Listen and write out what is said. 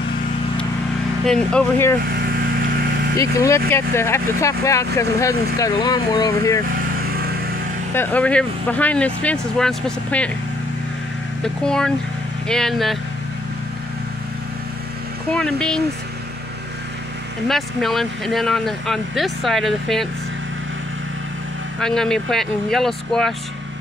And over here, you can look at the, I have to talk loud because my husband's got a lawnmower over here. But over here behind this fence is where I'm supposed to plant the corn and beans and muskmelon. And then on this side of the fence, I'm going to be planting yellow squash.